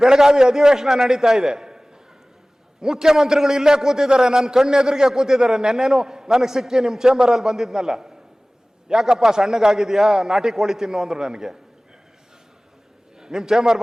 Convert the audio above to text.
ಬೆಳಗಾವಿ ಅಧಿವೇಶನ ನಡೀತಾ ಇದೆ. ಮುಖ್ಯಮಂತ್ರಿಗಳು ಇಲ್ಲೇ ಕೂತಿದ್ದಾರೆ, ನನ್ನ ಕಣ್ಣೆದುರಿಗೆ ಕೂತಿದ್ದಾರೆ. ನೆನ್ನೆನೂ ನನಗೆ ಸಿಕ್ಕಿ ನಿಮ್ಮ ಚೇಂಬರಲ್ಲಿ ಬಂದಿದ್ನಲ್ಲ, ಯಾಕಪ್ಪ ಸಣ್ಣಗಾಗಿದೆಯಾ, ನಾಟಿ ಕೋಳಿ ತಿನ್ನು ಅಂದ್ರು ನನಗೆ ನಿಮ್ಮ ಚೇಂಬರ್.